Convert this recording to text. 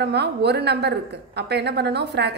அப்புறமா ஒரு நம்பர் இருக்குது. அப்போ என்ன பண்ணணும்?